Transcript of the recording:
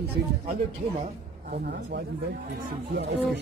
Sind alle Trümmer vom Zweiten Weltkrieg sind hier.